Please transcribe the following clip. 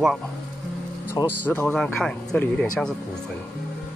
望。从石头上看，这里有点像是古坟。